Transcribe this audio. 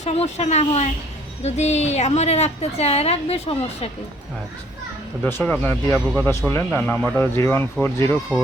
সমস্যা না হয়, যদি আমারে রাখতে চায় রাখবে, সমস্যা কি? আচ্ছা, তো দর্শক, আপনারা প্রিয়াপুর কথা শুনলেন, তার নাম্বারটা 01404।